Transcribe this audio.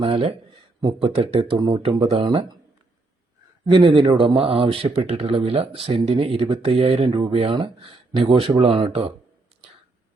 43899 ആണ്. ഇതിന്റെ ഉടമ ആവശ്യപ്പെട്ടിട്ടുള്ള വില സെന്റിന് 25,000 രൂപയാണ്. നെഗോഷ്യബിൾ ആണ് കേട്ടോ.